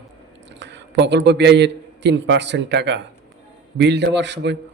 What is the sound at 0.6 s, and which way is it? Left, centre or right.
A man's voice, right.